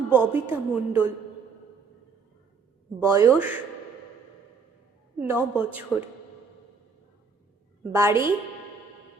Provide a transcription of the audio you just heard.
ববিতা মণ্ডল। বয়স 9 বছর। বাড়ি?